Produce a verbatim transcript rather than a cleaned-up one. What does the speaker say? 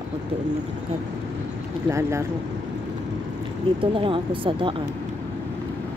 Ako doon maglakad, maglalaro. Dito na lang ako sa daan.